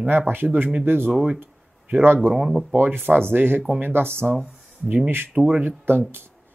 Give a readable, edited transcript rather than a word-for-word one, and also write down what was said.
Né? A partir de 2018, o engenheiro agrônomo pode fazer recomendação de mistura de tanque.